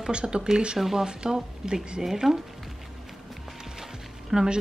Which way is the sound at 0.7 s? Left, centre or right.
Centre.